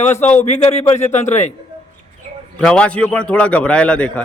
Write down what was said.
વ્યવસ્થાઓ ઊભી કરવી પડશે તંત્રએ. પ્રવાસીઓ પણ થોડા ગભરાયેલા દેખાય.